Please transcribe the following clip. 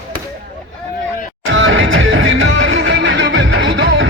చేసినారుగా నిలువెత్తు.